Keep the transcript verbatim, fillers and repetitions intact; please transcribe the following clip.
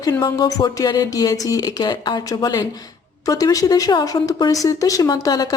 Dakshinbanga ফোর্টিয়ারের DIG এ কে আর্য বলেন, প্রতিবেশী দেশের অশান্ত পরিস্থিতিতে সীমান্ত এলাকা।